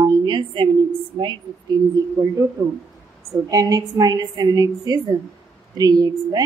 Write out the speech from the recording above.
Minus 7x by 15 is equal to 2. So 10x minus 7x is 3x by.